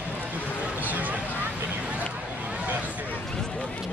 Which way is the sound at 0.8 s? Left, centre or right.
Right.